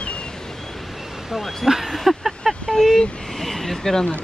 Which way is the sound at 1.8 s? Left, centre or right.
Centre.